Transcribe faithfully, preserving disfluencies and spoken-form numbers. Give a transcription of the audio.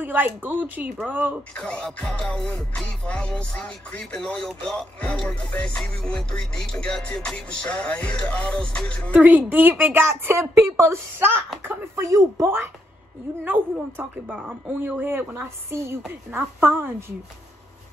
Like Gucci, bro. I pop out when the beef, I won't see me creeping on your block. I work the back seat, we went three deep and got ten people shot. I hit the auto switch. Three deep and got ten people shot. I'm coming for you, boy. You know who I'm talking about. I'm on your head when I see you and I find you.